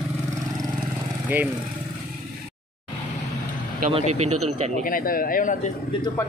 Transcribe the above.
Game. Ikaw man pipinduton dyan, eh. Okay na ito. Ayaw na, dito pag